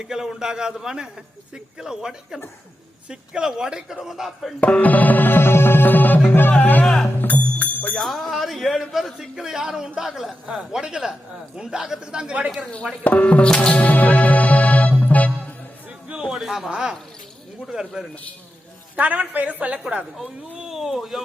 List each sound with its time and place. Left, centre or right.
0.0 s a man's voice: centre
4.6 s music: left
6.8 s music: centre
7.2 s music: left
7.9 s a sound: centre
9.1 s a man's voice: centre
13.1 s speech: left
13.7 s music: left
16.2 s a man's voice: centre
18.9 s a woman's voice: right
20.6 s a sound: centre